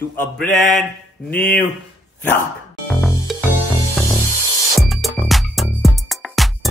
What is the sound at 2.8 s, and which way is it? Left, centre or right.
Music, centre.